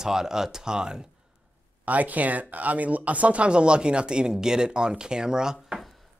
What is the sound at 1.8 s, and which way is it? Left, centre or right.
Speech, right.